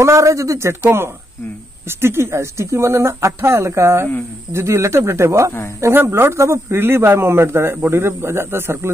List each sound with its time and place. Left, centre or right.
0.0 s a man's voice: right